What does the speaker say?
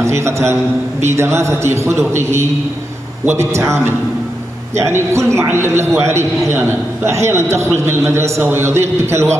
حقيقة بدماثة خلقه وبالتعامل. يعني كل معلم له عليه أحيانا، فأحيانا تخرج من المدرسة ويضيق بك الوقت.